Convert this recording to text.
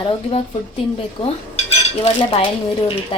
ಆರೋಗ್ಯವಾಗಿ ಫುಡ್ ತಿನ್ನಬೇಕು. ಇವಾಗಲೇ ಬಾಯಲ್ಲಿ ನೀರು ಉರಿತಾ.